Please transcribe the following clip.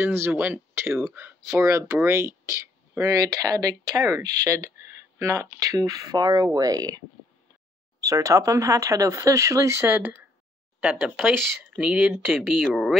Went to for a break, where it had a carriage shed not too far away. Sir Topham Hatt had officially said that the place needed to be.